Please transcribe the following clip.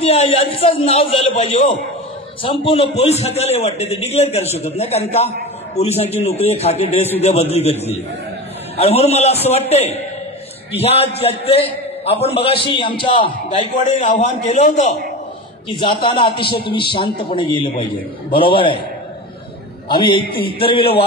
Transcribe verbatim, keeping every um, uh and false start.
यांचंच नाव झालं पाहिजे हो. संपूर्ण पोलीस खात्याला वाटते ते डिक्लेअर करू शकत नाही, कारण का पोलिसांची नोकरी खाकी ड्रेस उद्या बदली करतील. आणि म्हणून मला असं वाटतंय की ह्या ते आपण मगाशी आमच्या गायकवाडे आव्हान केलं होतं की जाताना अतिशय तुम्ही शांतपणे गेलं पाहिजे. बरोबर आहे. आम्ही एक इतर वेळेला.